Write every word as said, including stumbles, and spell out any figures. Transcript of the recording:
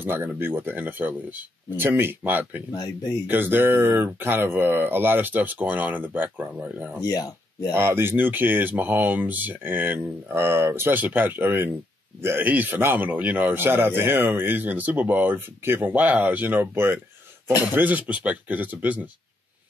Not gonna be what the N F L is, Mm. to me, my opinion. Maybe. 'Cause they're kind of a, a lot of stuff's going on in the background right now. Yeah, yeah. Uh, these new kids, Mahomes and uh, especially Patrick, I mean, yeah, he's phenomenal. You know, shout out to Uh, yeah. him. He's in the Super Bowl, kid from White House, you know, but from a business perspective, 'cause it's a business.